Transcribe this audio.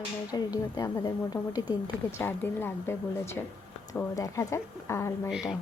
আলমারিটা রেডি হতে আমাদের মোটামুটি 3 থেকে 4 দিন লাগবে বলেছে। তো দেখা যাক আলমারিটা।